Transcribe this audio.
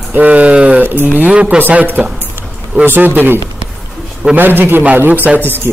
Leukocyte-ka oo soo degay oo marginka imaada leukocyteski.